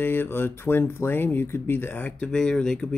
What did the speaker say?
A twin flame. You could be the activator. They could be